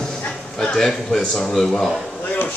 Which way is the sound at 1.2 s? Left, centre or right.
Centre.